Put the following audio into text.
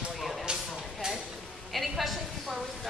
Units, okay? Any questions before we start?